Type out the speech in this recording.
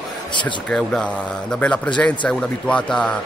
Nel senso che è una bella presenza, è un'abituata.